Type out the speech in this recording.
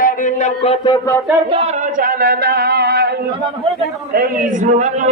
নাম কত প্রকার কারো জানা নাই। এই জুয়ান।